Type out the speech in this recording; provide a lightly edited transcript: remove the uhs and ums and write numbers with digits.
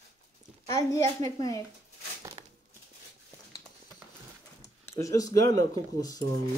Also, das schmeckt mir nicht. Ich esse gerne Kokos.